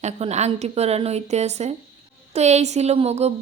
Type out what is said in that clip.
এখন আংটি পরানো হইতে আছে। তো এই ছিল মগো।